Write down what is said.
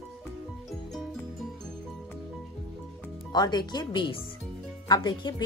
और देखिए 20। अब देखिए।